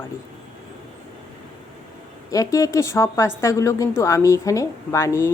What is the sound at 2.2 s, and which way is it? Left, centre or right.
A woman's voice, centre.